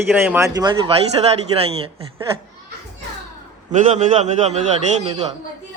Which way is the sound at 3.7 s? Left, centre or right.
Right.